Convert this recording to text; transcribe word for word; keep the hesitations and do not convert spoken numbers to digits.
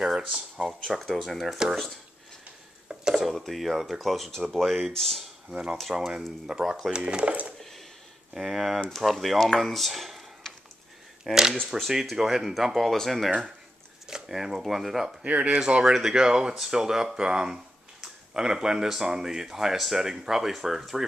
Carrots, I'll chuck those in there first so that the uh, they're closer to the blades, and then I'll throw in the broccoli and probably the almonds, and you just proceed to go ahead and dump all this in there, and we'll blend it up. Here it is, all ready to go. It's filled up. Um, I'm gonna blend this on the highest setting probably for three